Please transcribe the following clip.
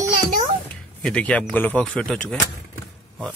ये देखिए आप glove box fit हो चुके हैं। और।